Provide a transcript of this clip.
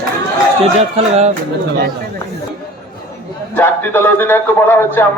State খেলে। চারটি দলের অধিনায়ককে বলা হচ্ছে।